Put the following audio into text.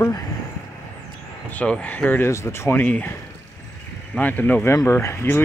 So here it is, the 29th of November.